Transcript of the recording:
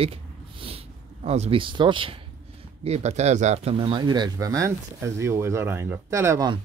Az biztos. Gépet elzártam, mert már üresbe ment. Ez jó, ez aránylag tele van.